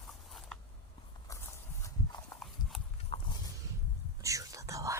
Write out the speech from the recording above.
Şurada da var.